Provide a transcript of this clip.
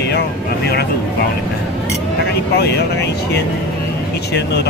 也要啊，没有，那是5包呢，大概一包也要大概1200到。